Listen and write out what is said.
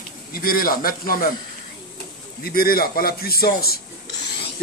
Libérez-la maintenant même. Libérez-la par la puissance.